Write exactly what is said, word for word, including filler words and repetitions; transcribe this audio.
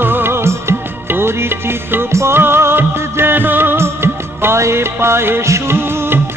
পরিচিত পথ যেন পায়ে পায়ে সুখ।